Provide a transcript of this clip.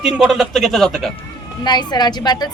3 bottle रक्त घेतलं जातं का? नाही सर, अजिबातच.